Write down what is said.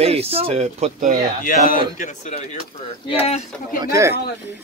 Base to put the bumper. Yeah, I'm gonna sit out here for. Yeah. Okay, not all of you.